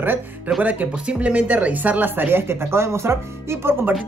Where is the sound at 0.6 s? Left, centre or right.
Right.